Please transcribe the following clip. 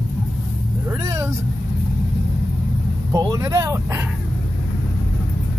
There it is. Pulling it out.